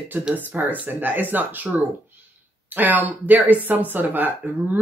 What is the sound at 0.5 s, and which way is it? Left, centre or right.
Speech, right.